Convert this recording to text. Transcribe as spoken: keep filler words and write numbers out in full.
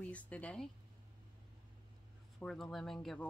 Squeeze the day for the lemon giveaway.